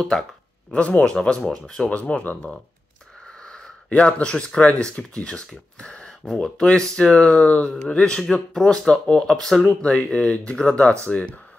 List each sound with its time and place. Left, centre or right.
0.0 s speech: centre
0.7 s speech: left; by 6.5 s centre
7.0 s speech: centre
9.3 s speech: centre
9.7 s speech: centre